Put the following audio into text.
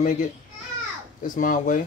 Make it. It's my way.